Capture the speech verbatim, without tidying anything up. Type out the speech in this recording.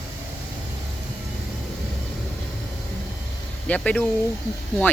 เดี๋ยวไปดูหัว